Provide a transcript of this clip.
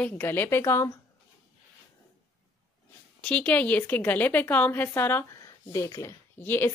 गले पे काम, ठीक है, ये इसके गले पे काम है सारा, देख लें। ये।